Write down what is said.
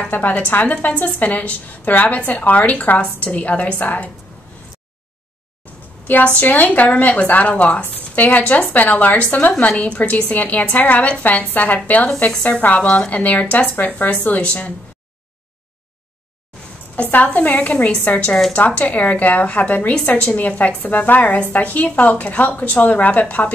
That by the time the fence was finished, the rabbits had already crossed to the other side. The Australian government was at a loss. They had just spent a large sum of money producing an anti-rabbit fence that had failed to fix their problem, and they were desperate for a solution. A South American researcher, Dr. Arago, had been researching the effects of a virus that he felt could help control the rabbit population.